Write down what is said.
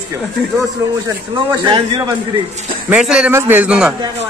Slow motion, slow motion. 9013। मेरे से लेने मैं भेज दूंगा।